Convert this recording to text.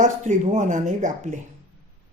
त्रिभुवनाने व्यापले.